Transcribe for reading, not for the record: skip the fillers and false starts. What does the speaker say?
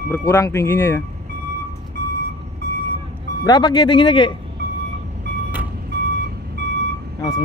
Berkurang tingginya ya. Berapa Ki tingginya Ki? Langsung.